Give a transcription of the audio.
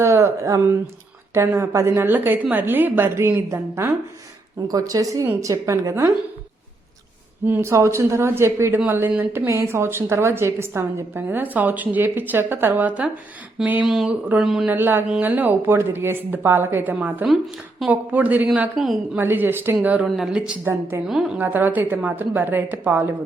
10 నెలలకైతే మళ్ళీ బర్రీనిద్దంట. ఇంకొచ్చేసి ఇంక చెప్పాను కదా, సంవత్సరం తర్వాత చేపించడం వల్ల ఏంటంటే మేము సంవత్సరం తర్వాత చేపిస్తామని చెప్పాం కదా. సంవత్సరం చేపించాక తర్వాత మేము 2-3 నెలలు ఆగంగానే ఒక పూట తిరిగేసిద్ది పాలకైతే మాత్రం. ఒక పూట తిరిగినాక మళ్ళీ జస్ట్ ఇంకా 2 నెలలు ఇచ్చిద్ది అంతేను. ఇంకా తర్వాత అయితే మాత్రం బర్రె అయితే పాలు ఇవ్వదు.